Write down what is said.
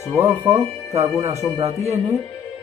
Su ojo, que alguna sombra tiene.